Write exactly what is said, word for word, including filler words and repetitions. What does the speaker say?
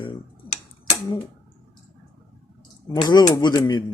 Ну, можливо, буде мідний.